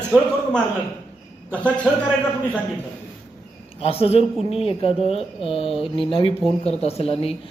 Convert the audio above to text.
छळ करून मारलं. कसा छळ करायचा कुणी सांगितलं? असं जर कुणी एखादं निनावी फोन करत असेल आणि.